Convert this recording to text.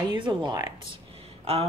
I use a lot.